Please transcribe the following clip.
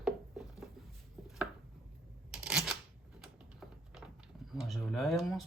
Наживляємо.